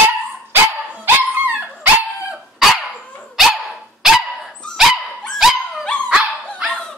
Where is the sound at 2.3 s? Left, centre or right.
Centre.